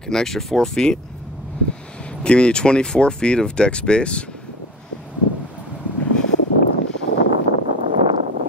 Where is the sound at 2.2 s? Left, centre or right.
Left.